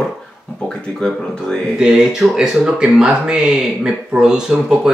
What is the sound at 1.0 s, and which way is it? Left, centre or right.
Speech, centre.